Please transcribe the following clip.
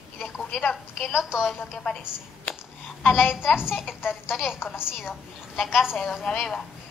Y descubrieron que no todo es lo que parece. Al adentrarse en territorio desconocido, la casa de Doña Beba.